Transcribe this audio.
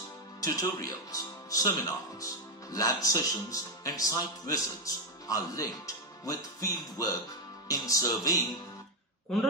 Tutorials, seminars, lab sessions and site visits are linked with field work in surveying. Kundra.